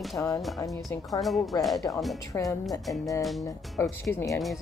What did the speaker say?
On. I'm using Carnival Red on the trim, and then, oh, excuse me, I'm using